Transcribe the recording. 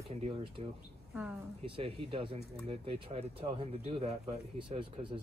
Dealers do. He said he doesn't, and that they try to tell him to do that, but he says because his